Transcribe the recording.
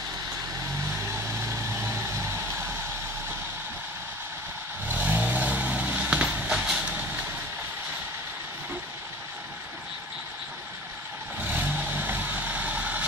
(no speech)